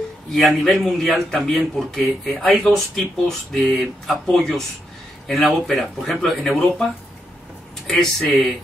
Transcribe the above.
Y a nivel mundial también, porque hay dos tipos de apoyos en la ópera. Por ejemplo, en Europa es